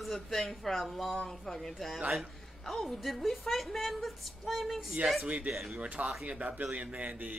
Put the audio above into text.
Was a thing for a long fucking time. Oh, did we fight Man with Flaming Stick? Yes, we did. We were talking about Billy and Mandy.